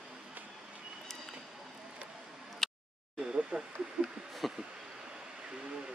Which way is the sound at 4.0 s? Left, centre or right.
Right.